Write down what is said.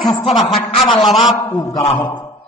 Kastaba ragcada labaad uu galaa horta.